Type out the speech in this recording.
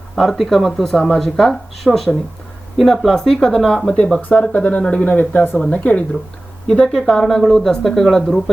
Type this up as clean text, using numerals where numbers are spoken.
ಆರ್ಥಿಕ ಮತ್ತು ಸಾಮಾಜಿಕ ಶೋಷಣೆ. ಇನ್ನು ಪ್ಲಾಸಿ ಕದನ ಮತ್ತು ಬಕ್ಸಾರ್ ಕದನ ನಡುವಿನ ವ್ಯತ್ಯಾಸವನ್ನು ಕೇಳಿದರು. ಇದಕ್ಕೆ ಕಾರಣಗಳು ದಸ್ತಕಗಳ.